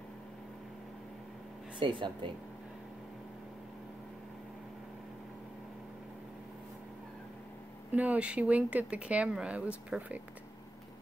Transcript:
Say something. No, she winked at the camera. It was perfect.